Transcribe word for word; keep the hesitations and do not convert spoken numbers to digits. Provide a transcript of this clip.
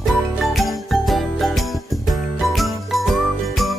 (no speech)